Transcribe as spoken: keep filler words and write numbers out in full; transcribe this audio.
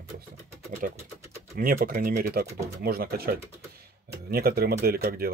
Просто. Вот так вот. Мне, по крайней мере, так удобно. Можно качать. Некоторые модели как делают.